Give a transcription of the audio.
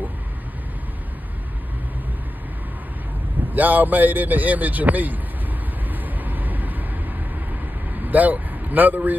Y'all made in the image of me. That another reason.